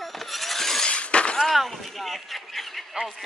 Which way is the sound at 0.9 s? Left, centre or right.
Left.